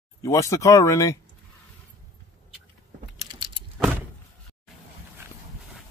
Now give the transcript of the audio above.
You wash the car, Renee.